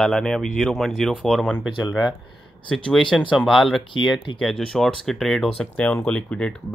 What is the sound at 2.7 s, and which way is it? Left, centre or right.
Speech, centre.